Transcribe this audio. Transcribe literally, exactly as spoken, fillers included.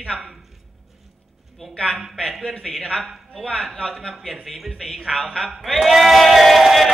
ที่ทำวงการแปดเปื้อนสีนะครับ เพราะว่าเราจะมาเปลี่ยนสีเป็นสีขาวครับ